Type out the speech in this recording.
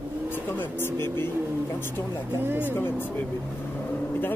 C'est comme un petit bébé. Quand tu tournes la carte, c'est comme un petit bébé. Puis dans